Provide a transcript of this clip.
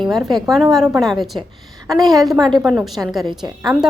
ઘણીવાર ફેંકવાનો વારો પણ આવે છે અને હેલ્થ માટે પણ નુકસાન કરે છે. આમ.